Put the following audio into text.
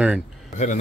I've had